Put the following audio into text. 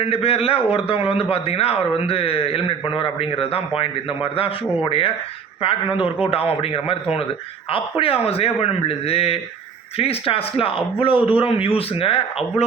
ரெண்டு பேரில் ஒருத்தவங்களை வந்து பார்த்தீங்கன்னா அவர் வந்து எலிமினேட் பண்ணுவார் அப்படிங்கிறது தான் பாயிண்ட். இந்த மாதிரி தான் ஷோவுடைய பேட்டர்ன் வந்து ஒர்க் அவுட் ஆகும் அப்படிங்கிற மாதிரி தோணுது. அப்படி அவங்க சேவ் பண்ணும் பொழுது ஃப்ரீ டாஸ்கில் அவ்வளோ தூரம் வியூஸுங்க, அவ்வளோ.